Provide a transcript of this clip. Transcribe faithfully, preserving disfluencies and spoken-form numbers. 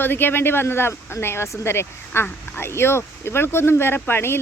ചോദിക്കാൻ വേണ്ടി വന്നതാ വസുന്ധരെ. ആ അയ്യോ, ഇവൾക്കൊന്നും വേറെ പണിയില്ല.